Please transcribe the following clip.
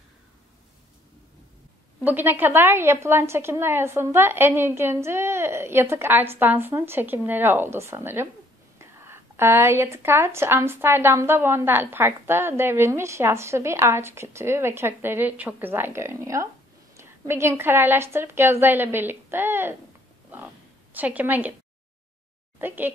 Bugüne kadar yapılan çekimler arasında en ilginci Yatık Ağaç Dansı'nın çekimleri oldu sanırım. Yatık Ağaç Amsterdam'da Vondelpark'ta devrilmiş yaşlı bir ağaç kütüğü ve kökleri çok güzel görünüyor. Bir gün kararlaştırıp Gözde ile birlikte çekime gittik. İlk